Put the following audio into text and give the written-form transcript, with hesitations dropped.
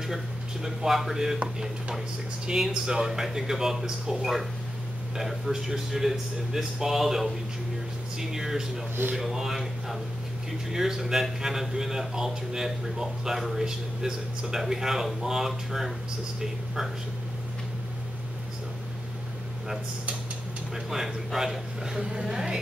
Trip to the cooperative in 2016. So if I think about this cohort that are first year students in this fall, they'll be juniors and seniors, you know, moving along in future years, and then kind of doing that alternate remote collaboration and visit so that we have a long-term sustained partnership. So that's my plans and projects. All right.